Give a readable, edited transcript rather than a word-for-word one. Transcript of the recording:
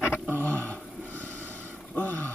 Oh.